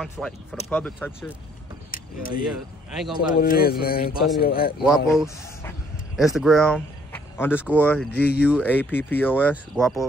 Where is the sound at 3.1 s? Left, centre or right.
Left.